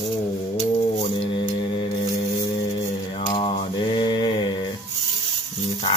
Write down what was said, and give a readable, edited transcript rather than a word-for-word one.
โหนี่นี่นี่นี่นี่นี่อ๋อนี่ มีสา